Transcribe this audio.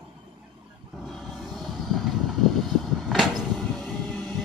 (no speech)